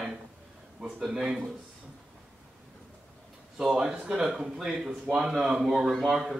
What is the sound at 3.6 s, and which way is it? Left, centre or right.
A man's voice, centre.